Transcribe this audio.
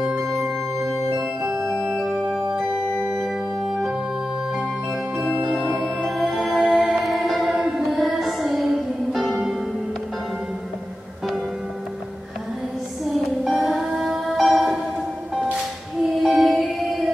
I say love, it.